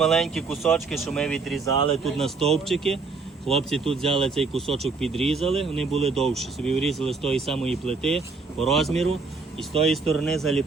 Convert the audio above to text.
Маленькі кусочки, що ми відрізали тут на стовпчики. Хлопці тут взяли цей кусочок, підрізали, вони були довші. Собі врізали з тої самої плити по розміру і з тої сторони заліпили.